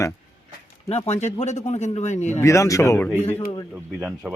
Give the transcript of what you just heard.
না, পঞ্চায়েত ভোটে তো কোনো কেন্দ্র বাহিনী নেই। বিধানসভা ভোট। বিধানসভা।